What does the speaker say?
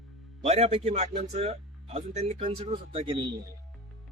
बऱ्यापैकी मागण्यांचं अजून त्यांनी कन्सिडर सुद्धा केलेलं नाही.